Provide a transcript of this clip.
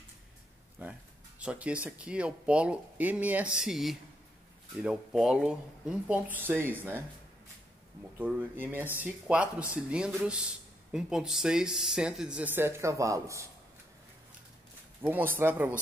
né? Só que esse aqui é o Polo MSI. Ele é o Polo 1.6, né? Motor MSI 4 cilindros, 1.6, 117 cavalos. Vou mostrar para vocês.